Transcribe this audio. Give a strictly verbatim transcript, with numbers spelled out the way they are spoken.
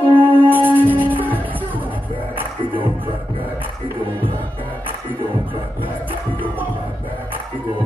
We gon' clap back, we gon' clap back, we gon' clap back, we gon' clap back, we gon'